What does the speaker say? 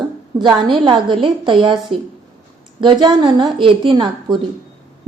जाणे लागले तयासी. गजानन येती नागपुरी.